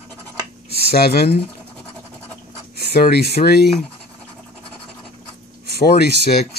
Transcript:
7, 33, 46,